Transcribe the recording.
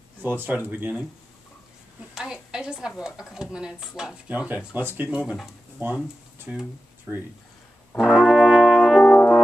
So let's start at the beginning. I just have a couple minutes left. Yeah, okay, let's keep moving. 1, 2, 3.